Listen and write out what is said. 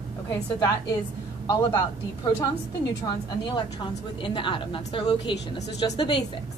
Okay, so that is all about the protons, the neutrons, and the electrons within the atom. That's their location. This is just the basics.